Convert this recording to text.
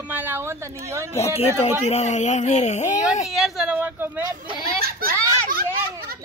Mala onda, ni yo ni él. Poquito he tirado allá, mire. Ni yo ni él se lo va a comer.